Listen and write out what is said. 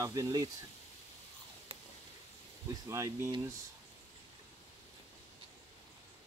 I've been late with my beans.